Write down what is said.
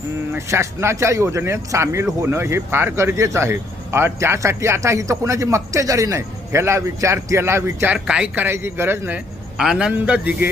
शासनाच्या योजनेत सामील होणं हे फार गरजेचं आहे. त्यासाठी आता इथं कुणाची मक्तेदारी नाही. ह्याला विचार, त्याला विचार, काय करायची गरज नाही. आनंद दिघे.